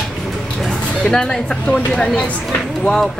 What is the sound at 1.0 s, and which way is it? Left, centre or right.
Speech, centre.